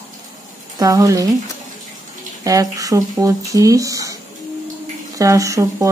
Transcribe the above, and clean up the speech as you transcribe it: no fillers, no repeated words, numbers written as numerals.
তাহলে 125, 400।